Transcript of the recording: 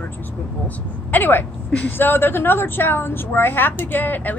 Or two spoonfuls. Anyway, so there's another challenge where I have to get at